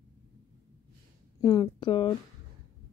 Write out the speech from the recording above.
Oh god.